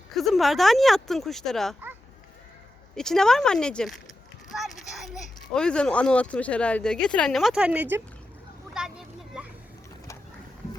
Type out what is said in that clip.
Kızım bardağı niye attın kuşlara? İçinde var mı anneciğim? Var bir tane. O yüzden anı atmış herhalde. Getir annem, at anneciğim. Buradan diyebilirler.